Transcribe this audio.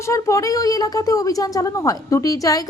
আসার পরেই ওই এলাকাতে অভিযান চালানো হয়। দুটি জায়গা।